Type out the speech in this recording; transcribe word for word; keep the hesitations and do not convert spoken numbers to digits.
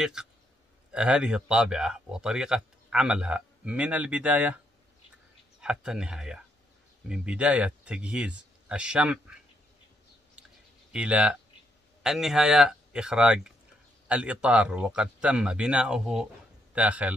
هذه الطابعة وطريقة عملها من البداية حتى النهاية، من بداية تجهيز الشمع إلى النهاية إخراج الإطار، وقد تم بناؤه داخل.